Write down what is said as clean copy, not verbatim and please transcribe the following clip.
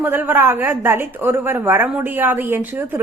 முதல்வராக தலித் ஒருவர் வர முடியாது என்று திரு.